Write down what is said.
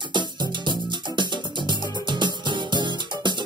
(no speech)